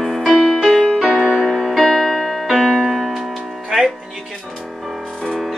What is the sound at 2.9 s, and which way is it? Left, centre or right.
Music, centre.